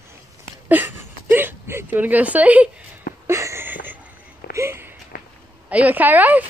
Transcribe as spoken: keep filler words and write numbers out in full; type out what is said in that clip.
Do you want to go see? Are you okay, Rafe?